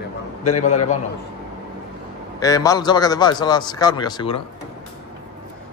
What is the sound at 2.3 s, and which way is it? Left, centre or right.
A man's voice, centre.